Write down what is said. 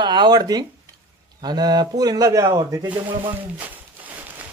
आवडते आणि पुरींला बी आवडते, त्याच्यामुळे मग.